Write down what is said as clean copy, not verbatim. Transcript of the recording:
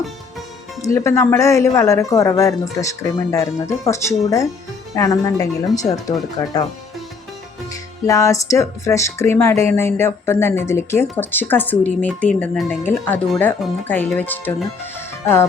ഇതിലിപ്പോൾ നമ്മുടെ കയ്യിൽ വളരെ കുറവായിരുന്നു ഫ്രഷ് ക്രീം ഉണ്ടായിരുന്നത്. കുറച്ചുകൂടെ വേണമെന്നുണ്ടെങ്കിലും ചേർത്ത് കൊടുക്കുക കേട്ടോ. Last fresh cream add ചെയ്യുന്നതിന്റെ ഒപ്പം തന്നെ ഇതിലേക്ക് കുറച്ച് കസൂരി മേത്തി ഉണ്ടെന്നുണ്ടെങ്കിൽ അതുകൂടെ ഒന്ന് കയ്യിൽ വെച്ചിട്ടൊന്ന്